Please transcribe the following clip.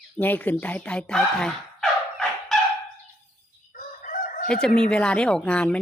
ใหญ่ขึ้นตายตายตายตาย แล้วจะมีเวลาได้ออกงานไหม